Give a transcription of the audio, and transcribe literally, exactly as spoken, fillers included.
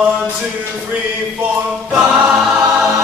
One, two, three, four, five.